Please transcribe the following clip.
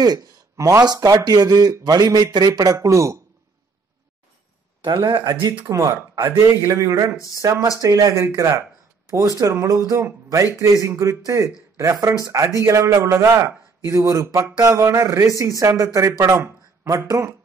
Mass காட்டியது வலிமை திரைப்பட குழு. தல அஜித்குமார் அதே இளமையுடன் செம்ம ஸ்டைலாக இருக்கிறார். போஸ்டர் முழுவதும் பைக் ரேசிங் குறித்து ரெஃபரன்ஸ் அதிக அளவில் உள்ளதா இது ஒரு பக்காவான ரேசிங் சார்ந்த திரைப்படம் மற்றும்.